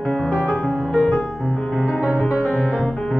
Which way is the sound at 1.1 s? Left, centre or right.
Centre.